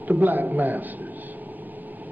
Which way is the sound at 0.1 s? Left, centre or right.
Right.